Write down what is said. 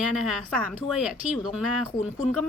นะคะสามถ้วยอะที่อยู่ตรงหน้าคุณ คุณก็